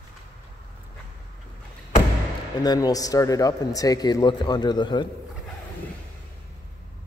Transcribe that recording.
And then we'll start it up and take a look under the hood.